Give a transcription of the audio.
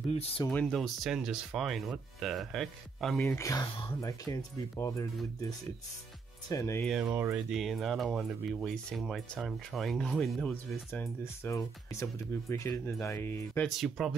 Boots to Windows 10 just fine. What the heck? I mean, come on, I can't be bothered with this. It's 10 a.m. already and I don't want to be wasting my time trying Windows Vista in this, so I would be appreciated, and I bet you probably